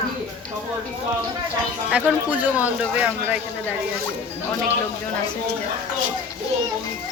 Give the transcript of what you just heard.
এখন পুজো মণ্ডপে আমরা এখানে দাঁড়িয়ে আছি, অনেক লোকজন আছে।